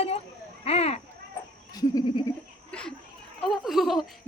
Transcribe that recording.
ನೀವು. ಹಾಂ.